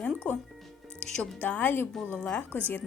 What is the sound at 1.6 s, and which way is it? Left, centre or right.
A woman's voice, left.